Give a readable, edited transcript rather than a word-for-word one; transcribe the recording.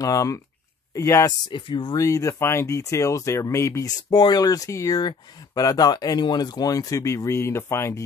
Yes, if you read the fine details, there may be spoilers here, but I doubt anyone is going to be reading the fine